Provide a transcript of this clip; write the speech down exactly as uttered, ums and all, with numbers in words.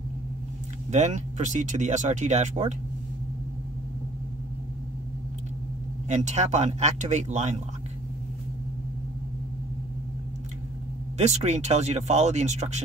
Then proceed to the S R T dashboard and tap on Activate Line Lock. This screen tells you to follow the instructions.